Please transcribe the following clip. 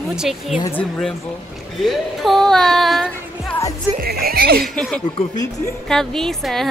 Cheki. Niaje mrembo? Poa. Uko fiti? Kabisa.